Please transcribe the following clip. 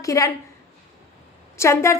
Kiran Chander.